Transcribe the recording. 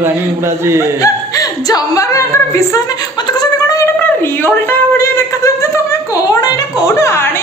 ଆଣିକି ପୁରା ଆଜି। ଜମାରୁ ୟାଙ୍କର ବିଶ୍ୱାସ ନାହିଁ। ମତେ କହୁଛନ୍ତି କଣ ଏଇଟା ପୁରା ରିଅଲଟା ଭଳିଆ ଦେଖାଯାଉଛି, ତମେ କଣ ଏଇଟା କୋଉଠୁ ଆଣି?